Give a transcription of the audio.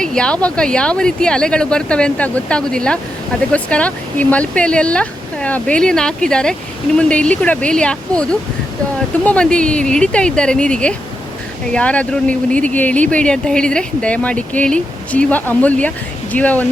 ಯಾವಾಗ ಯಾವ ರೀತಿಯ ಅಲೆಗಳು ಬರ್ತವೆ ಅಂತ ಗೊತ್ತಾಗೋದಿಲ್ಲ. ಅದಕ್ಕೋಸ್ಕರ ಈ ಮಲ್ಪೆಯಲ್ಲೆಲ್ಲ ಬೇಲಿಯನ್ನು ಹಾಕಿದ್ದಾರೆ. ಇನ್ನು ಮುಂದೆ ಇಲ್ಲಿ ಕೂಡ ಬೇಲಿ ಹಾಕ್ಬೋದು. ತುಂಬ ಮಂದಿ ಹಿಡಿತಾ ಇದ್ದಾರೆ ನೀರಿಗೆ. ಯಾರಾದರೂ ನೀವು ನೀರಿಗೆ ಇಳಿಬೇಡಿ ಅಂತ ಹೇಳಿದರೆ ದಯಮಾಡಿ ಕೇಳಿ. ಜೀವ ಅಮೂಲ್ಯ, ಜೀವವನ್ನು.